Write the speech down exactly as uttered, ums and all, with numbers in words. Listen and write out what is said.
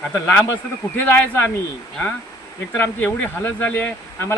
आता लांब असतं तर कुठे जायचं आम्ही? हां, एकतर आमची एवढी हालत झाली आहे आम्हाला.